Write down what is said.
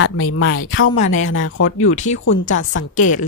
ใหม่ๆ เข้ามาในอนาคตอยู่ที่คุณจะสังเกต